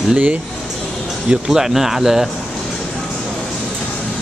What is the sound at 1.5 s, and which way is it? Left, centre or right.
Speech, centre.